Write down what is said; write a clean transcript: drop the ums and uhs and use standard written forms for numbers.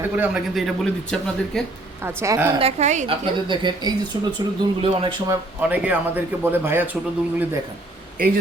করে আমরা কিন্তু এটা বলে দিচ্ছি আপনাদেরকে। আচ্ছা, এখন দেখাই এদিকে। আপনাদের দেখেন এই যে ছোট ছোট দুলগুলো, অনেক সময় অনেকে আমাদেরকে বলে ভাইয়া ছোট দুলগুলি দেখান। এই যে।